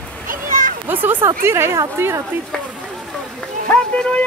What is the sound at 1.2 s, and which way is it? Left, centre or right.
Speech, right.